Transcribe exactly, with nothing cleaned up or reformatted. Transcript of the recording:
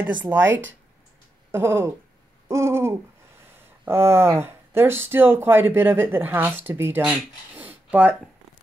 This light. Oh, ooh. Uh, there's still quite a bit of it that has to be done. But